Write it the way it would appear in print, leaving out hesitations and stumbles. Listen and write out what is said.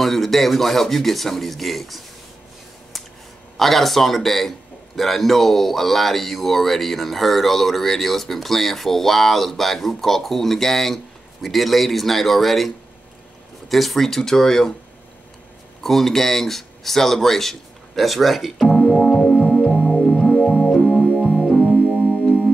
To do today, we're going to help you get some of these gigs. I got a song today that I know a lot of you already heard all over the radio. It's been playing for a while. It's by a group called Kool and the Gang. We did Ladies Night already. But this free tutorial, Kool and the Gang's Celebration. That's right.